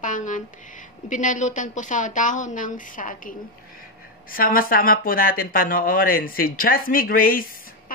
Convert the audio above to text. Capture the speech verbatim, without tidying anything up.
Pangan. Binalutan po sa dahon ng saging. Sama-sama po natin panoorin si Jasmine Grace.